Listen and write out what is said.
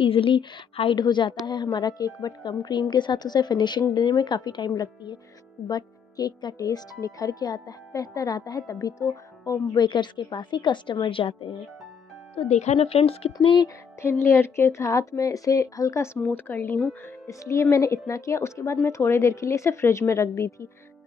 Easily hide हो जाता है हमारा cake, but come cream के साथ उसे फिनिशिंग देने में काफ़ी टाइम लगती है। बट केक का टेस्ट निखर के आता है, बेहतर आता है, तभी तो होम बेकर्स के पास ही कस्टमर जाते हैं। तो देखा ना फ्रेंड्स, कितने थिन लेयर के साथ मैं इसे हल्का स्मूथ कर ली हूँ, इसलिए मैंने इतना किया। उसके बाद मैं थोड़ी देर के लिए इसे फ्रिज में रख दी थी।